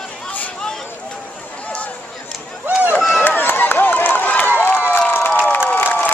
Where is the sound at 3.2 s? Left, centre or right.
Left.